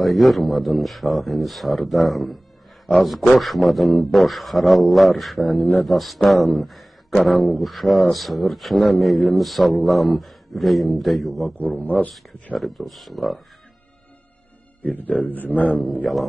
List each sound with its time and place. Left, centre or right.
0.0 s a man's voice: centre
11.5 s a man's voice: left
12.5 s a man's voice: centre
14.8 s a man's voice: left
15.8 s a man's voice: centre